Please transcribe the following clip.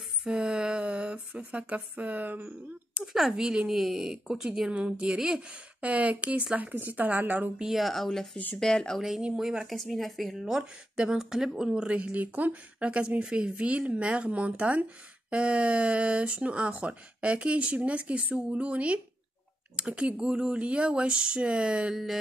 في هكا في la ville، يعني quotidiennement ديريه. كيصلح كنتي طالعه العروبية اولا في الجبال اولا، يعني المهم راه كاتبينها فيه اللور. دابا نقلب ونوريه لكم، راه كاتبين فيه ville، mer، montagne. شنو آخر؟ كاين شي بنات كيسولوني كيقولوا لي واش.